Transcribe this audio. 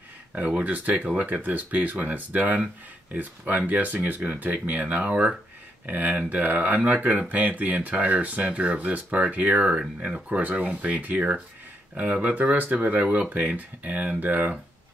We'll just take a look at this piece when it's done. I'm guessing it's going to take me an hour. And I'm not going to paint the entire center of this part here, and of course I won't paint here. But the rest of it I will paint. And